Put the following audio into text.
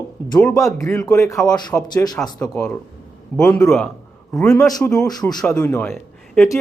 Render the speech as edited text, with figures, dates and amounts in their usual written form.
ঝোল বা গ্রিল করে খাওয়া সবচেয়ে স্বাস্থ্যকর। বন্ধুরা, রুই মাছ শুধু সুস্বাদুই নয়, এটি